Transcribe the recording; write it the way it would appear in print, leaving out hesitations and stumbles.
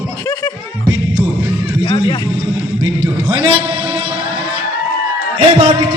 বিদ্যুৎ, বিজুলী, বিদ্যুৎ, হয়নে? এইবাৰ।